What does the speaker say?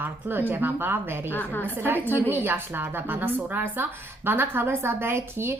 Farklı cevaba verir. Mesela 20 yaşlarda bana sorarsa, bana kalırsa belki.